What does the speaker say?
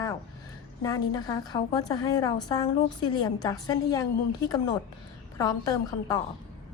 9 หน้านี้นะคะเขาก็จะให้เราสร้างรูปสี่เหลี่ยมจากเส้นทแยงมุมที่กำหนด พร้อมเติมคำตอบ